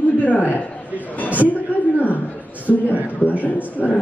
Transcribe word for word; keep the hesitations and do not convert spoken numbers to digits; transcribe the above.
Выбирая, все как одна сулят блаженство.